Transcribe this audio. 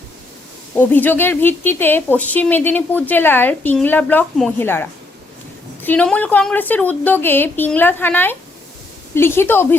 অভিযোগের ভিত্তিতে পশ্চিম মেদিনীপুর জেলার পিংলা ব্লক মহিলারা তৃণমূল কংগ্রেসের উদ্যোগে পিংলা থানায় লিখিত অভিযোগ।